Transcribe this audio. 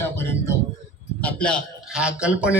पर्यंत आपल्या हा कल्पने.